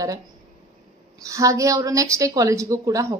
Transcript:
ಹಾಗೆ ಅವರು next day ಕಾಲೇಜಿಗೂ ಕೂಡ.